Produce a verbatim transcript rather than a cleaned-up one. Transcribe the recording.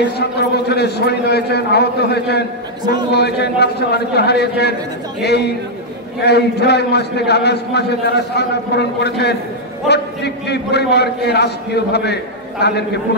সতেরো বছরে শহীদ হয়েছেন, আহত হয়েছেন, পঙ্গু হয়েছেন, ব্যবসা বাণিজ্য হারিয়েছেন। এই এই জুলাই মাস থেকে আগস্ট মাসে যারা শাহাদাত বরণ করেছেন, প্রত্যেকটি পরিবারকে রাষ্ট্রীয়ভাবে তাদেরকে।